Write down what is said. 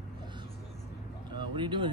What are you doing?